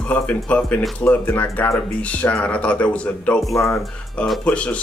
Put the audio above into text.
Huff and puff in the club, then I gotta be shine. I thought that was a dope line. Pusha.